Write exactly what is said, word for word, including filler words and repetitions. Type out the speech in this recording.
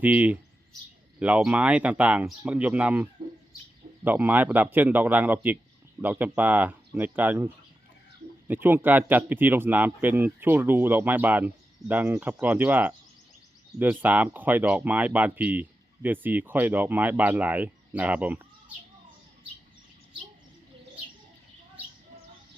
ที เหล่าไม้ต่างๆ มักนิยมนำ ดอกไม้ประดับเช่น ดอกรังดอกจิก ดอกจำปาในการ ในช่วงการจัดพิธีลงสนามเป็นช่วงฤดูดอกไม้บาน ดังคำกรที่ว่า เดือนสามค่อยดอกไม้บานพี เดือนสี่ค่อยดอกไม้บานหลายนะครับผม